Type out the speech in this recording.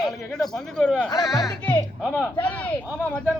நாளைக்கு எங்கிட்ட பங்குக்கு வருவேன். அட பங்குக்கு. ஆமா. சரி. ஆமா மச்சான்.